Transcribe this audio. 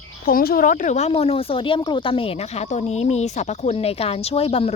ผงชูรสหรือว่าโมโนโซเดียมกลูตาเมตนะคะ ตัวนี้มีสรรพคุณในการช่วยบำ